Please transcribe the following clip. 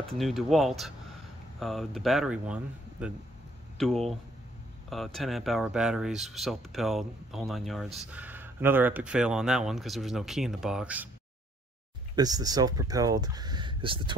The new DeWalt, the battery one, the dual 10 amp hour batteries, self-propelled, the whole 9 yards. Another epic fail on that one because there was no key in the box. This is the self-propelled, this is the